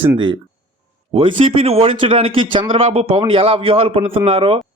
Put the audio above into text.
వైసీపీని ఓడించడానికి చంద్రబాబు, పవన్ ఎలా వ్యూహాలు పన్నుతున్నారో.